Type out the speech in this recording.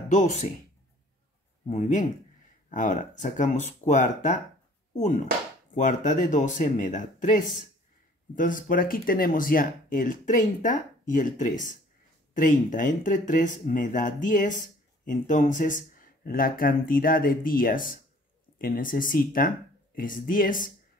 12. Muy bien. Ahora sacamos cuarta, 1. Cuarta de 12 me da 3. Entonces por aquí tenemos ya el 30 y el 3. 30 entre 3 me da 10. Entonces la cantidad de días que necesita es 10.